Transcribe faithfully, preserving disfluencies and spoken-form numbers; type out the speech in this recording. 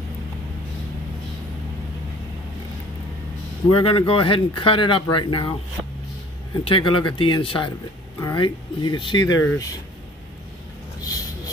We're gonna go ahead and cut it up right now and take a look at the inside of it. All right, you can see there's